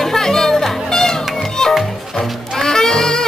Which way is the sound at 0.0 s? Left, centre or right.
Centre.